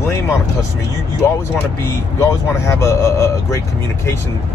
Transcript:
Blame on a customer. You always want to have a great communication.